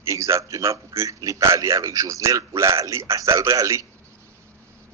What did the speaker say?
Exactement, pour que li parler avec Jovenel pour aller à ça aller.